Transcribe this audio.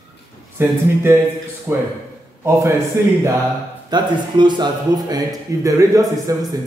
Centimeters square of a cylinder that is closed at both ends. If the radius is 7 centimeters.